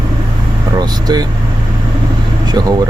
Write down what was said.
Рости, що говорить.